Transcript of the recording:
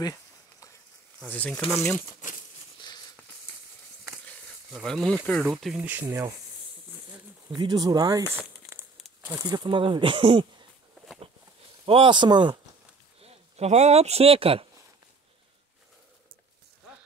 Ver. Às vezes é encanamento. Agora eu não me perdoo ter vindo de chinelo. Vídeos rurais. Aqui que a tomada vem. Nossa, mano. Só falar nada pra você, cara.